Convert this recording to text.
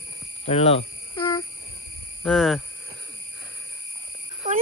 വെള്ളോ? ആ.